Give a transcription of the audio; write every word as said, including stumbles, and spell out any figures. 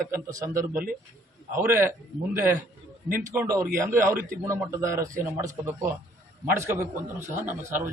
ತಕ್ಕಂಥ ಸಂದರ್ಭದಲ್ಲಿ ಅವರೇ ಮುಂದೆ ನಿಂತ್ಕೊಂಡು ಅವ್ರಿಗೆ ಹೆಂಗೆ ಯಾವ ರೀತಿ ಗುಣಮಟ್ಟದ ರಸ್ತೆಯನ್ನು ಮಾಡಿಸ್ಕೋಬೇಕು ಮಾಡಿಸ್ಕೋಬೇಕು ಅಂತಲೂ ಸಹ ನಾನು ಸಾರ್ವಜನಿಕ.